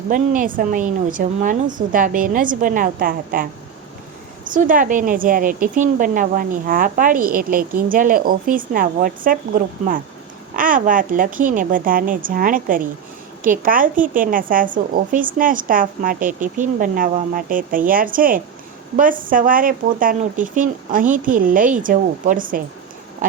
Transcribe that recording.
બંને સમયનું જમવાનું સુધાબેન જ બનાવતા હતા. સુધાબેને જ્યારે ટિફિન બનાવવાની હા પાડી એટલે કિંજલે ઓફિસના વોટ્સએપ ગ્રુપમાં આ વાત લખીને બધાને જાણ કરી કે કાલથી તેના સાસુ ઓફિસના સ્ટાફ માટે ટિફિન બનાવવા માટે તૈયાર છે, બસ સવારે પોતાનું ટિફિન અહીંથી લઈ જવું પડશે.